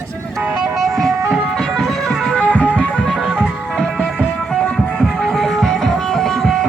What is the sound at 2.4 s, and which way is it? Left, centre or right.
Music, left.